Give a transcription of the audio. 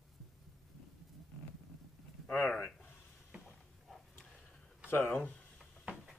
Alright. So,